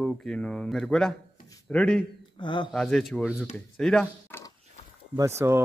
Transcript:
وکړي. نو میرګله ریډي، راځئ چې ورځو پې، صحیح ده. بس.